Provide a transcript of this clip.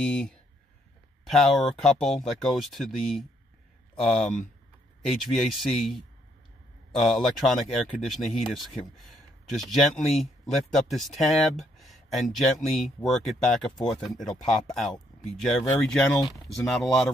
The power couple that goes to the HVAC electronic air conditioner heater. Just gently lift up this tab and gently work it back and forth, and it'll pop out. Be very gentle. There's not a lot of